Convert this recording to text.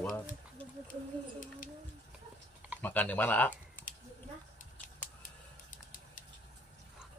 Makan di mana, A?